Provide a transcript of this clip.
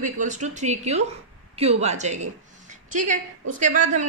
Equals to 3q cube आ जाएगी। ठीक है, उसके बाद हमने।